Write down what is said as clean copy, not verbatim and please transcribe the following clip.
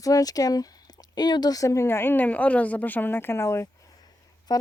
Dzwoneczkiem i udostępnienia innym oraz zapraszam na kanały.